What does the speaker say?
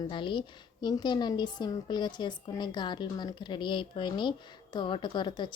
ఉండాలి. ఇంతేనండి, సింపుల్గా చేసుకునే గారెలు మనకి రెడీ అయిపోయినాయి. తోటకూరతో.